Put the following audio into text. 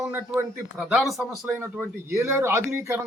ఉన్నటువంటి ప్రధాన సమస్యలైనటువంటి ఏలేరు ఆధునీకరణ.